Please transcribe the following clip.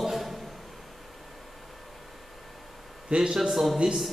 Features of this.